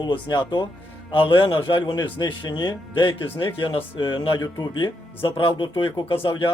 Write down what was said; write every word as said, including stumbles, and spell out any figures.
Було знято, але, на жаль, вони знищені. Деякі з них є на, с- е, на Ютубі, за правду ту, яку казав я.